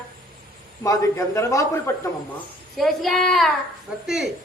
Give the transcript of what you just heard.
మాది గంధర్వాపురి పట్నం అమ్మా. శేషిగా. భక్తి.